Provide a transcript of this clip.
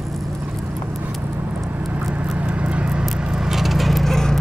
(no speech)